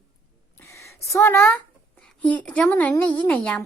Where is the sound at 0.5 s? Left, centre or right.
Left.